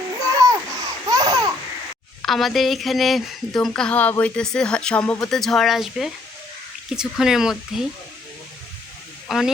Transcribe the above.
আমাদের এখানে দমকা হাওয়া বইতেছে, সম্ভবত ঝড় আসবে কিছুক্ষণের মধ্যেই। অনেক।